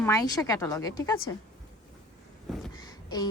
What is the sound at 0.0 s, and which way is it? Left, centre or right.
Speech, centre.